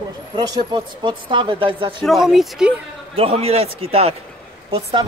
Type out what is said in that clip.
Proszę podstawę dać zatrzymania. Drohomicki? Drohomirecki, tak. Podstawę.